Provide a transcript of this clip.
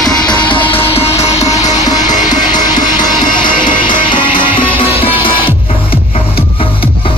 (no speech)